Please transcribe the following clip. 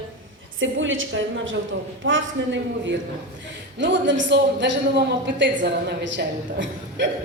цибулечка, і вона вже готова. Пахне неймовірно. Ну, одним словом, нажену вам апетит зараз на вечерю.